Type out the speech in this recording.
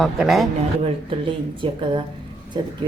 നോക്കണേ. പിന്നെ ഒരു വെളുത്തുള്ളി ഇഞ്ചിയൊക്കെ ചതുക്കി.